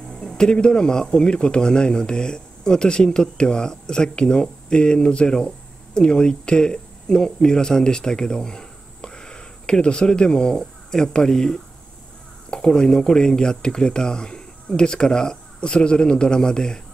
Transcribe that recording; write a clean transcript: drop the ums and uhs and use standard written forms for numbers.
テレビドラマを見ることがないので、私にとってはさっきの永遠のゼロにおいての三浦さんでしたけど、けれどそれでもやっぱり心に残る演技やってくれた。ですからそれぞれのドラマで。